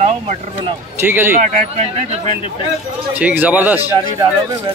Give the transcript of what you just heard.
बनाओ, मटर बनाओ। ठीक है जी। अटैचमेंट है डिफरेंट डिफरेंट। ठीक, ज़बरदस्त। जाली डालोगे।